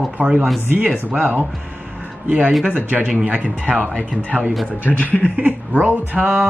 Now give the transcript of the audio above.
Porygon Z as well. Yeah, you guys are judging me. I can tell you guys are judging me. Rotom.